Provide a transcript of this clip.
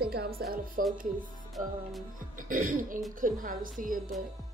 Think I was out of focus and you couldn't hardly see it, but